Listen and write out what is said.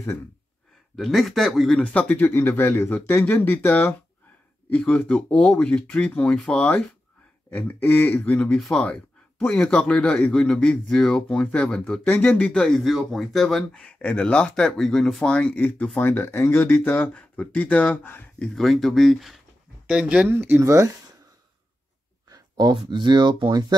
The next step, we're going to substitute in the value. So tangent theta equals to O, which is 3.5, and A is going to be 5. Put in your calculator, it's going to be 0.7. So tangent theta is 0.7, and the last step we're going to find is to find the angle theta. So theta is going to be tangent inverse of 0.7.